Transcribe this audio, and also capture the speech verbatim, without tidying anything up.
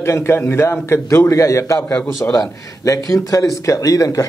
Dhaqanka nidaamka dawliga iyo qaabka ay ku socdaan, laakiin taliska ciidanka.